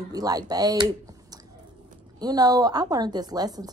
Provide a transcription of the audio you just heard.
Be like, babe, you know, I learned this lesson.